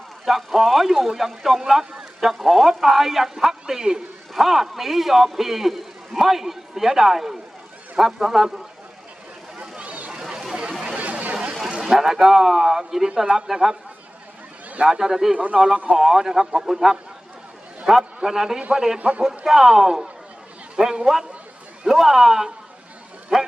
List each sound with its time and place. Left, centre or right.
0.3 s a man's voice: centre
1.8 s speech: right
2.2 s a man's voice: centre
4.4 s a man's voice: centre
9.7 s a sound: right
10.1 s a sound: centre
10.8 s a sound: right
11.7 s vehicle: centre
11.9 s a man's voice: centre
14.8 s a man's voice: centre
18.9 s a man's voice: right
19.5 s a man's voice: centre
21.0 s a man's voice: centre